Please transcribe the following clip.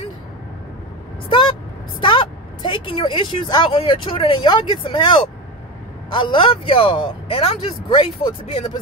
Stop taking your issues out on your children, and y'all get some help. I love y'all, and I'm just grateful to be in the position.